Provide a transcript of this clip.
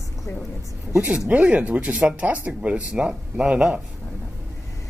Clearly insufficient. Which is brilliant, which is fantastic, but it's not enough. Not enough.